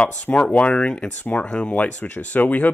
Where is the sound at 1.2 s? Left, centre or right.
Left.